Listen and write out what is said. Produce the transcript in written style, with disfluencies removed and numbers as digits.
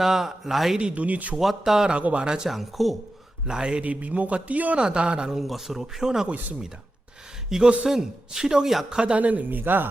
라헬이 눈이 좋았다라고 말하지 않고 라헬이 미모가 뛰어나다라는 것으로 표현하고 있습니다. 이것은 시력이 약하다는 의미가